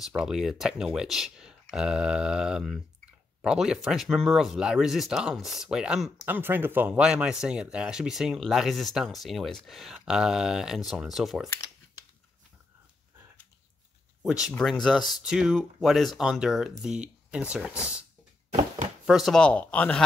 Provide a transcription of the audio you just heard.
It's probably a techno witch. Probably a French member of La Résistance. Wait, I'm Francophone. Why am I saying it? I should be saying La Résistance anyways. And so on and so forth. Which brings us to what is under the inserts. First of all, on